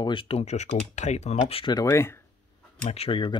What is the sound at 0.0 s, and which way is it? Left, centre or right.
Speech, left.